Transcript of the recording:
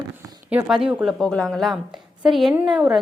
இப்போ பதிவுக்குள்ளே போகலாங்களா? சரி, என்ன ஒரு